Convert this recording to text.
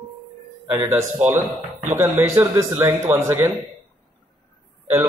And it has fallen. You can measure this length once again. L.